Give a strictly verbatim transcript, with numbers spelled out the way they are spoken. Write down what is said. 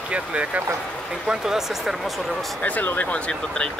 Aquí a Tlayacapan. ¿En cuánto das este hermoso rebozo? Ese lo dejo en ciento treinta.